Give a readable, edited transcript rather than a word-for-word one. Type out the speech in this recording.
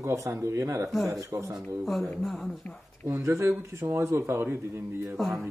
گاف صندوقی نرفتین؟ درش گاف صندوقی بود. آره، نه هنوز نرفتیم. اونجا جایی بود که شما آقای ذوالفقاری رو دیدین دیگه با هم.